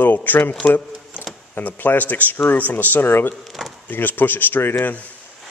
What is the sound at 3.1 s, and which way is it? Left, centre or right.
Speech, left.